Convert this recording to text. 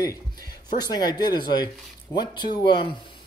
First thing I did is I went to